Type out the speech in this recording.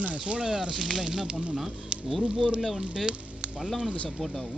சோழ அரசுகள்லாம் என்ன பண்ணுன்னா, ஒரு போரில் வந்துட்டு பல்லவனுக்கு சப்போர்ட்டாகவும்.